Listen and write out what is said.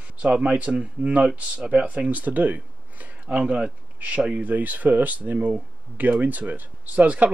So I've made some notes about things to do. I'm going to show you these first, and then we'll go into it. So there's a couple